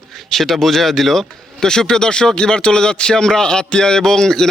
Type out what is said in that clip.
সেটা বোঝাইয়া দিল। তো সুপ্রিয় দর্শক, এবার চলে যাচ্ছি আমরা আতিয়া এবং।